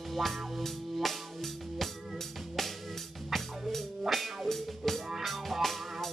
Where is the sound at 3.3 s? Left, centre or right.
Centre.